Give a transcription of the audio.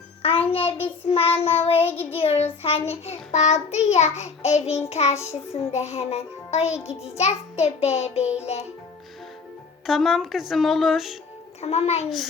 Anne, biz manavaya gidiyoruz. Hani vardı ya evin karşısında hemen. Oraya gideceğiz de bebeğiyle. Tamam kızım, olur. Tamam anne.